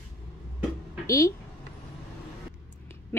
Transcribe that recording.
Y